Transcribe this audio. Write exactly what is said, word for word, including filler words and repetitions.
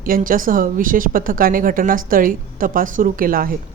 यांच्यासह विशेष पथकाने घटनास्थळी तपास सुरू केला आहे.